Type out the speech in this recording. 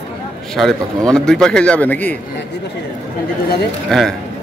5.5 মণ, মানে দুই পাখে যাবে নাকি? হ্যাঁ, দুই পাশে যাবে, ওখান থেকে যাবে। হ্যাঁ।